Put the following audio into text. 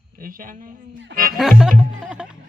ऐसा नहीं।